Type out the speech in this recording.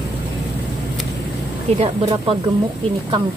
Tidak berapa gemuk ini kangkung.